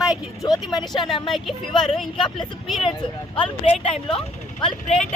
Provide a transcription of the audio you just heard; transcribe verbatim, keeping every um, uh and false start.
అమ్మాయికి, జ్యోతి మనీష అనే అమ్మాయికి ఫీవర్, ఇంకా ప్లస్ పీరియడ్స్. వాళ్ళు ప్రే టైంలో వాళ్ళు ప్రే.